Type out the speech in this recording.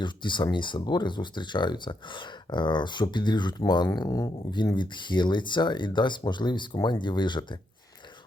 Ті самі Ісадори зустрічаються, що підріжуть ману, він відхилиться і дасть можливість команді вижити.